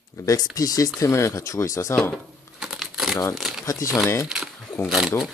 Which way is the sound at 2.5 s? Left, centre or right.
Centre.